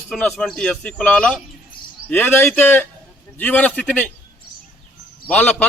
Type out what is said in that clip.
SC కులాల ఏదైతే జీవన స్థితిని వాళ్ళ.